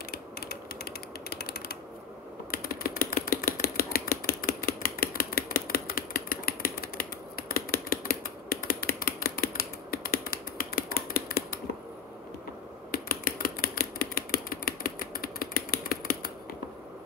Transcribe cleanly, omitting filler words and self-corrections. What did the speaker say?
(no speech)